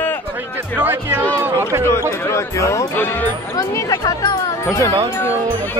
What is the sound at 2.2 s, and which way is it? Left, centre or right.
Speech, left.